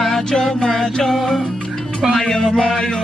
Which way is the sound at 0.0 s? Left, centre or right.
Centre.